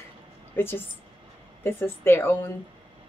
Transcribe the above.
Which is, this is their own.